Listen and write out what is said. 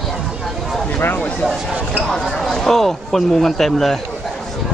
โอ้ คนมุงกันเต็มเลย